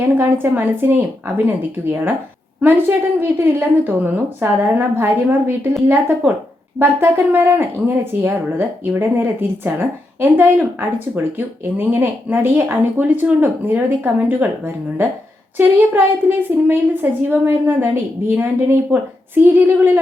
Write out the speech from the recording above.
കാണിച്ച മനസ്സിനെയും അഭിനന്ദിക്കുകയാണ്. മനുചേട്ടൻ വീട്ടിലില്ലെന്ന് തോന്നുന്നു. സാധാരണ ഭാര്യമാർ വീട്ടിൽ ഇല്ലാത്തപ്പോൾ ഭർത്താക്കന്മാരാണ് ഇങ്ങനെ ചെയ്യാറുള്ളത്. ഇവിടെ നേരെ തിരിച്ചാണ്. എന്തായാലും അടിച്ചു പൊളിക്കൂ എന്നിങ്ങനെ നടിയെ അനുകൂലിച്ചുകൊണ്ടും നിരവധി കമന്റുകൾ വരുന്നുണ്ട്. ചെറിയ പ്രായത്തിലെ സിനിമയിൽ സജീവമായിരുന്ന നടി ബീന ആന്റണി ഇപ്പോൾ സീരിയലുകളിൽ.